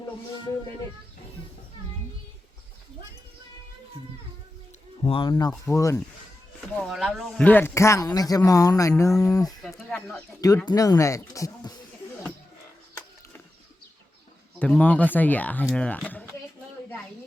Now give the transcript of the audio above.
หัวมันนอกฟื้น บ่ เราลง เลือดคั่งในสมองหน่อยนึง จุดหนึ่งแหละ แต่หมอก็ใส่ยาให้แล้วล่ะ